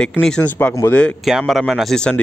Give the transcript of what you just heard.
Technicians பார்க்கும்போது cameraman assistant.